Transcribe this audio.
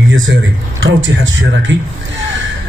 اليساري، قراو الاتحاد الاشتراكي.